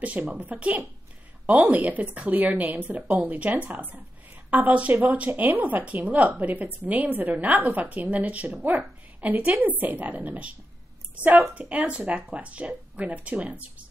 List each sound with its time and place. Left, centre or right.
0.0 s a woman's voice: right
11.5 s a woman's voice: right